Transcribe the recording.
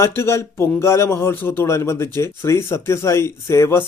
Attukal Pongala മഹോത്സവത്തോടനുബന്ധിച്ച് Shri Sathya Sai Seva.